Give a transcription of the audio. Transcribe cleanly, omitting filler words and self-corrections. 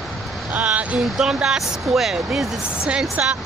In Dundas Square. This is the center.